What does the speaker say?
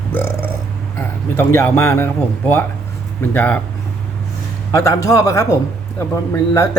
ไม่ต้องยาวมากนะครับผม เพราะว่ามันจะ เอาตามชอบอะครับผมมันแล้วแต่